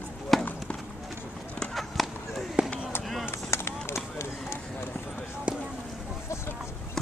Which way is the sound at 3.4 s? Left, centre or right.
Left.